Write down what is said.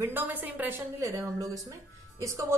Window में से impression नहीं ले रहे हम लोग इसमें, इसको।